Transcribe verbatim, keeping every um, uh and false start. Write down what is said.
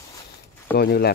Coi như là.